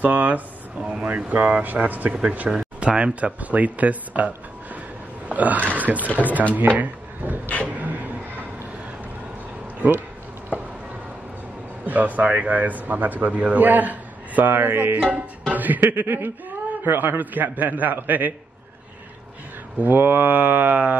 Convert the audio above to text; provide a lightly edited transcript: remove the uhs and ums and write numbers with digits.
Sauce. Oh my gosh, I have to take a picture. Time to plate this up. I'm just gonna set this down here. Oh. Oh, sorry guys. I'm about to go the other way. Sorry. Her arms can't bend that way. Whoa.